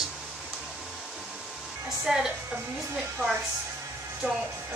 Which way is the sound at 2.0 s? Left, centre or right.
Centre.